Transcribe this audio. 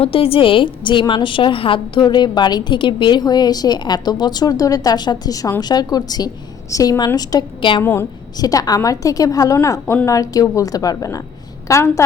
যে মানুষটার হাত ধরে বাড়ি থেকে বের হয়ে এসে এত বছর ধরে তার সাথে সংসার করছি, সেই মানুষটা কেমন সেটা আমার থেকে ভালো না অন্য আর কেউ বলতে পারবে না, কারণ।